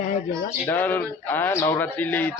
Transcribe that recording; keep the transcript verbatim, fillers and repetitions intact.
दर आ, नवरात्रीले.